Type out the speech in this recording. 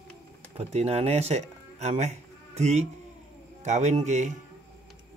Betinane sik ameh dikawinke.